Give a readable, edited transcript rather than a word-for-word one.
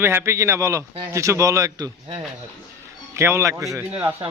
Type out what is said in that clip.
তুমি হ্যাপি কিনা বলো, কিছু বলো একটু। হ্যাঁ, হ্যাপি। কেমন লাগতেছে? দিনের আশা।